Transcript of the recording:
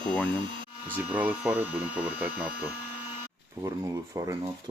Пакуванням. Зібрали фари, будемо повертати на авто. Повернули фари на авто.